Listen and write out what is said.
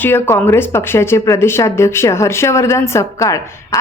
राष्ट्रीय काँग्रेस पक्षाचे प्रदेशाध्यक्ष हर्षवर्धन सपकाळ.